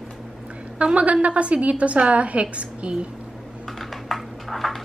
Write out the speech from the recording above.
Ang maganda kasi dito sa hex key,